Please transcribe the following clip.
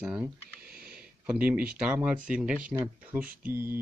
Sagen, von dem ich damals den Rechner plus die